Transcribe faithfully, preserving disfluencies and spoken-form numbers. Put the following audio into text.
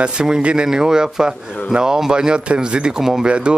Na si mwingine ni huyu hapa. Nawaomba nyote mzidi kumwombea dua.